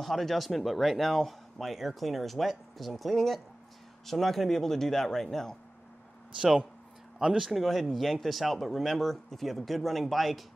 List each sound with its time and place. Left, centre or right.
0.0 s speech: centre
7.2 s speech: centre
7.6 s speech: centre